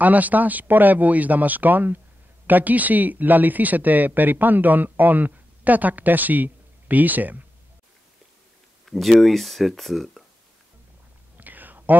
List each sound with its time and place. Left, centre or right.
0.0 s speech: right
8.8 s speech: centre
11.3 s whispering: right